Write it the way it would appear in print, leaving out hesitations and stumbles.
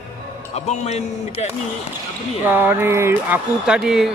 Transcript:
Abang main dekat ni apa ni? Kau ni aku tadi.